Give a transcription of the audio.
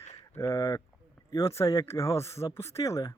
І оце як газ запустили,